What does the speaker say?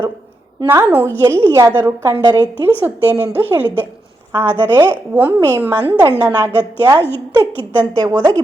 ನಾನು ಎಲ್ಲಿಯಾದರೂ ಕಂಡರೆ ತಿಳಿಸುತ್ತೇನೆಂದು ಹೇಳಿದ್ದೆ. ಆದರೆ ಒಮ್ಮೆ ಮಂದಣ್ಣನ ಅಗತ್ಯ ಇದ್ದಕ್ಕಿದ್ದಂತೆ ಒದಗಿ.